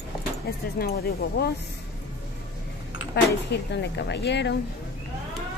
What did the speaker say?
Este es nuevo de Hugo Boss. Paris Hilton de caballero.